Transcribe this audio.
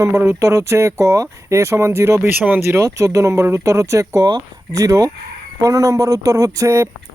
নম্বরের উত্তর হচ্ছে ক, এ সমান 0, বি সমান 0। 14 নম্বরের উত্তর হচ্ছে ক, 0। 15 নম্বরের উত্তর হচ্ছে